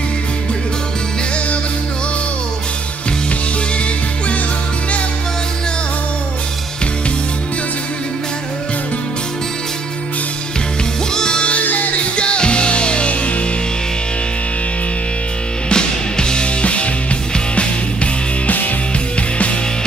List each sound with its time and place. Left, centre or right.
11.1 s music: left
11.5 s music: left
12.0 s music: left
15.7 s music: left
19.1 s music: left